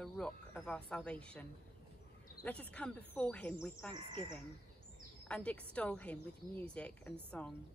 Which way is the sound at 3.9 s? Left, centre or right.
Centre.